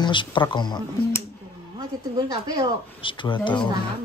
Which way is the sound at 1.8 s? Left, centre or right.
Centre.